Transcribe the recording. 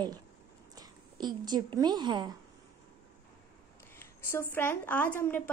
Egypt में है। So friends, आज हमने